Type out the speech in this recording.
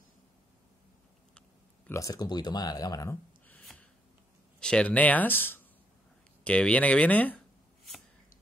Lo acerco un poquito más a la cámara, ¿no? Xerneas. Que viene, que viene.